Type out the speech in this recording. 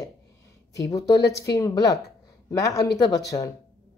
في بطولة فيلم بلاك مع أميتاب باتشان.